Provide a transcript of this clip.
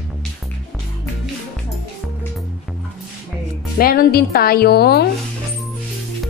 Meron din tayong